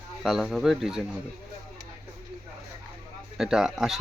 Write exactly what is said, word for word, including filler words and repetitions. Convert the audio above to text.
Colour হবে, design হবে। এটা আশি।